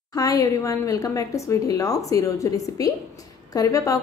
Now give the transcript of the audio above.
Hi everyone, welcome back to Sweety Vlogs. ఈరోజు recipe కరివేపాకు.